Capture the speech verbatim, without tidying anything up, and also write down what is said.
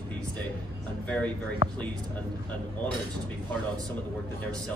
P Day, and very, very pleased and, and honoured to be part of some of the work that they're